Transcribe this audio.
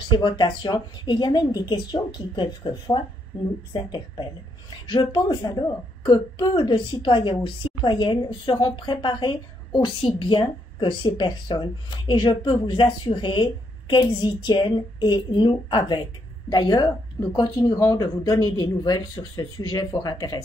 Ces votations. Et il y a même des questions qui, quelquefois, nous interpellent. Je pense alors que peu de citoyens ou citoyennes seront préparés aussi bien que ces personnes. Et je peux vous assurer qu'elles y tiennent et nous avec. D'ailleurs, nous continuerons de vous donner des nouvelles sur ce sujet fort intéressant.